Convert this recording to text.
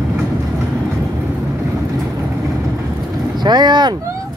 Cheyenne.